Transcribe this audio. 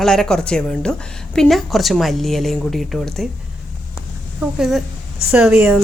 വളരെ കുറച്ചേ വേണ്ടൂ. പിന്നെ കുറച്ച് മല്ലിയിലയും കൂടി ഇട്ട് കൊടുത്ത് നമുക്കിത് സെർവ് ചെയ്യാൻ.